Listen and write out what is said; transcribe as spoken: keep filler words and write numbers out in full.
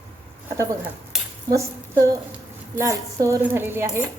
आता बघा, मस्त लालसर झालेली आहे.